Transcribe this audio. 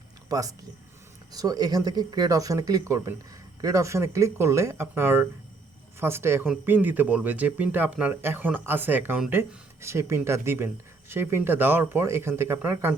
Passkey. So এখান থেকে create অপশানে ক্লিক করবেন। ক্রিয়েট অপশানে ক্লিক করলে আপনার ফার্স্টে এখন পিন দিতে বলবে, যে পিনটা আপনার এখন আছে অ্যাকাউন্টে সেই পিনটা দিবেন। সেই পিনটা দেওয়ার পর এখান থেকে আপনার।